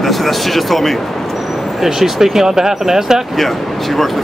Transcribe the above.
That's what she just told me. Is she speaking on behalf of NASDAQ? Yeah, she works with.